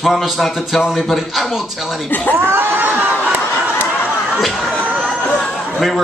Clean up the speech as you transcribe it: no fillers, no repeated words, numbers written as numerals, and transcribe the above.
Promise not to tell anybody. I won't tell anybody. We were.